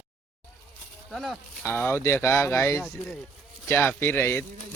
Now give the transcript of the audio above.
आओ देखा गाइस, चहा पी रहे.